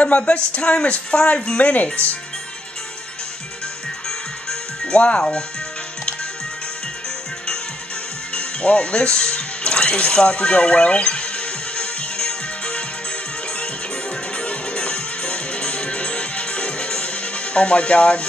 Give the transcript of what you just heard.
My best time is 5 minutes. Wow. Well, this is about to go well. Oh my god.